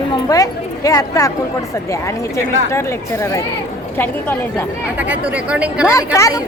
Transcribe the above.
मुंबई हे आत्ता अक्कलकोट सध्या आणि ह्याचे मिस्टर लेक्चरर आहेत ख्याडगी कॉलेजला. आता काय तू रेकॉर्डिंग मग काय?